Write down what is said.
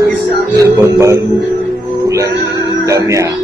Album baru kumpulan Damia.